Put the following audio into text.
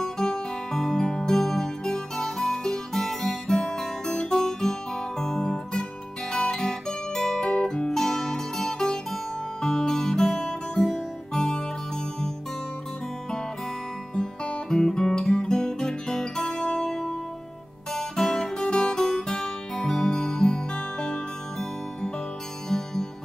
(no speech)